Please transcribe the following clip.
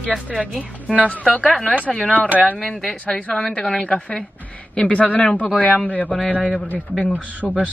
Ya estoy aquí. Nos toca, no he desayunado realmente, salí solamente con el café y empiezo a tener un poco de hambre. Voy a poner el aire porque vengo súper,